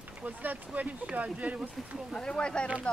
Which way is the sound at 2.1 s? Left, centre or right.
Centre.